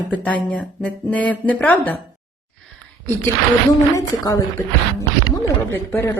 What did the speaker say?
Питання, не правда? І тільки одну мене цікавить питання, чому не роблять перерахунок?